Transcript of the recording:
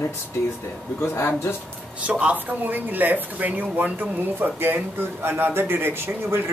It stays there because I am just... So after moving left, when you want to move again to another direction, you will